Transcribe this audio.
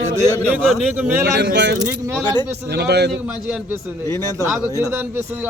నీకు మేలు అనిపిస్తుంది, నీకు మేలు అనిపిస్తుంది కాబట్టి నీకు మంచిగా అనిపిస్తుంది, నాకు కిరిది అనిపిస్తుంది.